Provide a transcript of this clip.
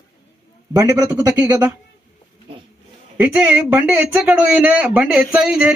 బండి బ్రతుకు తక్కి కదా. ఇచ్చే బండి ఎచ్చకడు ఈయన బండి ఎచ్చాయి.